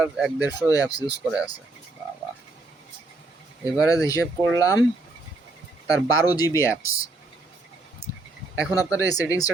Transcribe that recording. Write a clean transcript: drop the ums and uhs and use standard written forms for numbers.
100-150 apps use করে আছে। বাবা, এবারে হিসেব করলাম তার 12 জিবি অ্যাপস। এখন আপনারা এই সেটিংসটা।